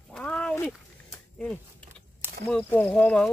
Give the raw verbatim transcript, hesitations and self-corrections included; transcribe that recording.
ว้าวนี่ นี่ มือโป่งคอมา